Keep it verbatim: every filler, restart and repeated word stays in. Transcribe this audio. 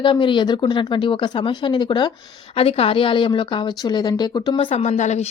మీరు ఎదుర్కొంటున్నటువంటి ఒక సమస్య అనేది కూడా అది కార్యాలయంలో కావచ్చు, లేదంటే కుటుంబ సంబంధాల విషయం.